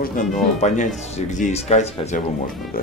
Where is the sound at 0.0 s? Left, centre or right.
Centre.